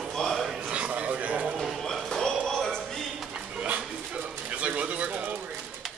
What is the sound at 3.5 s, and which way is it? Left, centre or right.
Pigeon, right.